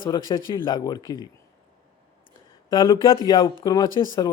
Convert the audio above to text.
वृक्षाची लागवड केली. तालुक्यात या उपक्रमाचे सर्व.